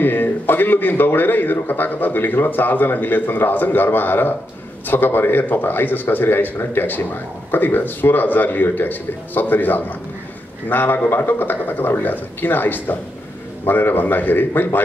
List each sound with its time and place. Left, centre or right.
0.0 s a man's voice: left